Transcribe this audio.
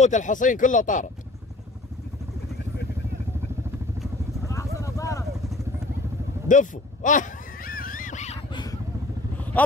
الحصين كله طارت. دفوا.